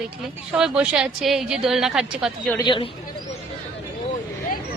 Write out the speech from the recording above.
দেখলে সবাই বসে আছে, এই যে দোলনা খাচ্ছে কত জোরে জোরে।